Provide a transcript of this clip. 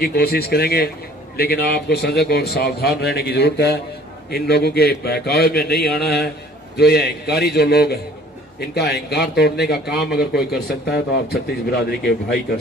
की कोशिश करेंगे, लेकिन आपको सजग और सावधान रहने की जरूरत है। इन लोगों के बहकावे में नहीं आना है। जो ये अहंकारी जो लोग हैं, इनका अहंकार तोड़ने का काम अगर कोई कर सकता है तो आप 36 बिरादरी के भाई कर।